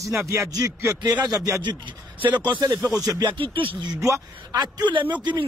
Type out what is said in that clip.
Na viaduc, éclairage ya viaduc. C'est le conseil de Roger Bia qui touche du doigt à tous les mots qui.